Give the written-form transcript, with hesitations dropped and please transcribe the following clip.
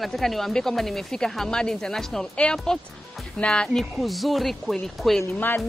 Nataka niwaambie kwamba nimefika Hamad International Airport na ni kuzuri kweli kweli.